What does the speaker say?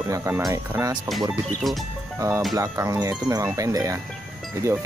Akan naik karena spakbor Beat itu belakangnya itu memang pendek ya. Jadi oke.